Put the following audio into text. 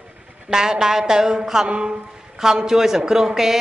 ដើរដើរទៅខំជួយសង្គ្រោះគេ។